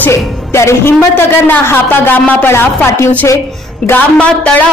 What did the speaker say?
છે. ત્યારે હિંમતનગરના હાપા ગામમાં પણ આબ ફાટ્યું છે. ગામમાં તળાવ.